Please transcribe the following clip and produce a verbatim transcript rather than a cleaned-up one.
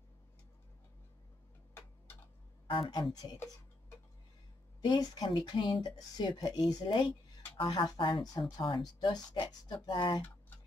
And empty it. These can be cleaned super easily. I have found sometimes dust gets stuck there.